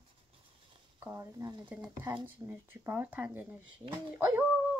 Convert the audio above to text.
Có đấy nó cho nên than chỉ nó chỉ bảo than cho nó xí. Ôi.